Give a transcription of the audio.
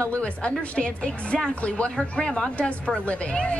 Lewis understands exactly what her grandma does for a living.